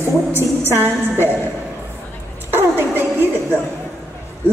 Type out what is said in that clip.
14 times better. I don't think they get it though.